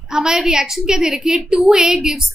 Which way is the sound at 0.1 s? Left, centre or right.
Centre.